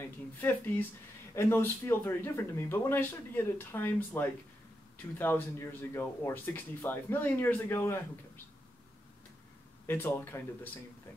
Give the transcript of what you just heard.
1950s, and those feel very different to me. But when I start to get at times like 2,000 years ago or 65 million years ago, who cares? It's all kind of the same thing.